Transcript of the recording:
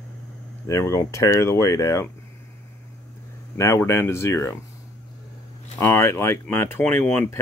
Then we're going to tear the weight out. Now we're down to zero. All right, like my 21